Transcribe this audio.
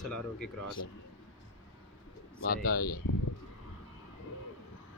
सलारों के क्रॉस। मादा है ये।